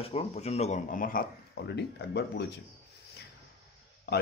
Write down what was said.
করুন, প্রচণ্ড গরম, আমার হাত অলরেডি একবার পুড়েছে। আর